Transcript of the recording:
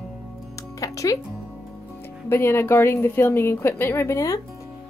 Cat tree. Banana guarding the filming equipment, right, Banana?